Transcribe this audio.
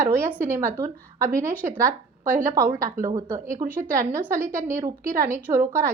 या सिनेमातून अभिनय क्षेत्रात पहिलं पाऊल टाकलं होतं. 1993 साली त्यांनी रूप की राणी छोरो का.